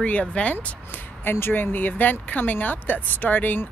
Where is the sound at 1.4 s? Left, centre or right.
Left.